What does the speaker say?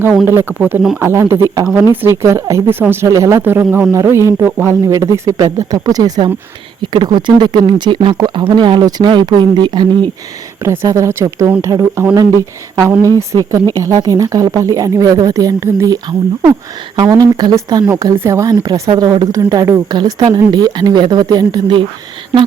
ఉండలేకపోతున్నాం. అలాంటిది అవని శ్రీకర్ 5 సంవత్సరాలు ఎలా దూరంగా ఉన్నారో ఏంటో, వాళ్ళని విడదీసి పెద్ద తప్పు చేశాం. ఇక్కడికి వచ్చిన దగ్గర నుంచి నాకు అవని ఆలోచనే అయిపోయింది అని ప్రసాదరావు చెప్తూ ఉంటాడు. అవునండి, అవని శ్రీకర్ని ఎలాగైనా కలపాలి అని వేదవతి అంటుంది. అవును, అవనిని కలుస్తాను, కలిసావా అని ప్రసాదరావు అడుగుతుంటాడు. కలుస్తానండి అని వేదవతి అంటుంది.